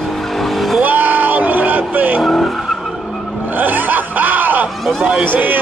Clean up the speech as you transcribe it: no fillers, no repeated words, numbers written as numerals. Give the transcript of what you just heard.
Wow, look at that thing. Amazing. He